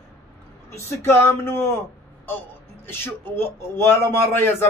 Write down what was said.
سكامنو شو ولا مرة يا زلمة.